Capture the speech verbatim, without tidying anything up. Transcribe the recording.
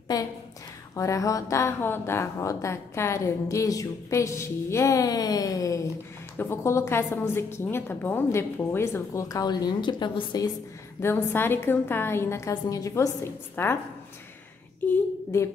Pé. Ora, roda, roda, roda, caranguejo, peixe, é. Eu vou colocar essa musiquinha, tá bom? Depois eu vou colocar o link pra vocês dançar e cantar aí na casinha de vocês, tá? E depois